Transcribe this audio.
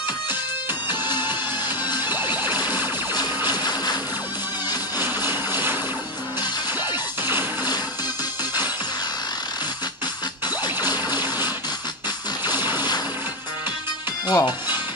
Wow.